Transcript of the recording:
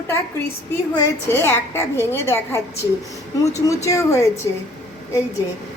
Crispy হয়েছে, একটা ভেঙে দেখাচ্ছি, মুচমুচেও হয়েছে। এই যে।